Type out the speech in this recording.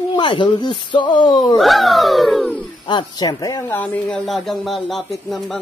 Michael Store. At syempre, ang aming alagang malapit na.